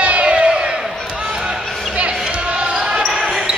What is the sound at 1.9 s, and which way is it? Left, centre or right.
Basketball bounce, right.